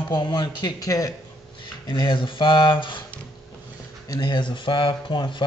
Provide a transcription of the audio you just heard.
1.1 Kit Kat, and it has a 5, and it has a 5.5.